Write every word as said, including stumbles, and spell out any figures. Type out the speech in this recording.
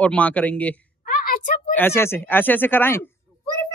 और माँ करेंगे। अच्छा, ऐसे ऐसे ऐसे ऐसे कराएं।